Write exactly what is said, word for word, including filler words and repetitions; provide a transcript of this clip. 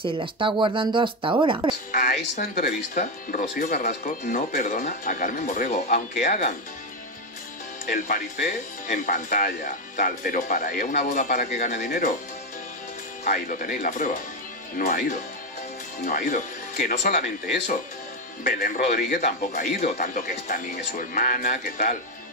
Se la está guardando hasta ahora. A esta entrevista, Rocío Carrasco no perdona a Carmen Borrego, aunque hagan el paripé en pantalla, tal, pero para ir a una boda para que gane dinero, ahí lo tenéis, la prueba. No ha ido. No ha ido. Que no solamente eso, Belén Rodríguez tampoco ha ido, tanto que es también es su hermana, que tal.